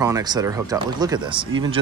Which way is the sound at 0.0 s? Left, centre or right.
Centre.